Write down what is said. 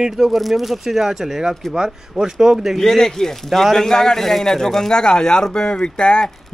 तो गर्मियों में सबसे ज्यादा चलेगा आपकी बार। और स्टॉक देख लीजिए, ये देखिए, ये गंगा का डिजाइन है जो गंगा का 1000 रुपए में बिकता है।